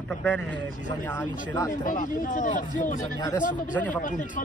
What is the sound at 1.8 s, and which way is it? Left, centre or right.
Speech, left.